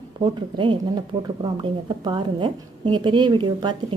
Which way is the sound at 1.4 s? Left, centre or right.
Centre.